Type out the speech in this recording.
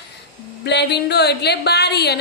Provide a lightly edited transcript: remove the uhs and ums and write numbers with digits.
Window એટલે બારી. અને